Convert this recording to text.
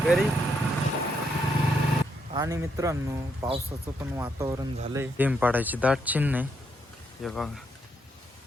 घरी. आणि मित्रांनो, पावसाचं पण वातावरण झालंय, थेंब पाडायची दाट चिन्ह आहे. हे बघा.